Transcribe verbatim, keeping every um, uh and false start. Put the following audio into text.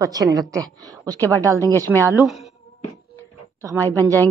अच्छे नहीं लगते। उसके बाद डाल देंगे इसमें आलू, तो हमारी बन जाएंगे।